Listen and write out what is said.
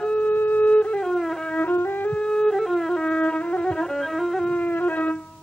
(no speech)